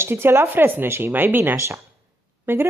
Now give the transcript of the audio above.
Știți, e la Fresne și e mai bine așa. Maigret.